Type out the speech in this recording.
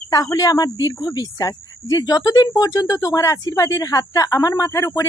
তাহলে আমার দীর্ঘ বিশ্বাস যে যতদিন পর্যন্ত তোমার আশীর্বাদের হাতটা আমার মাথার উপরে।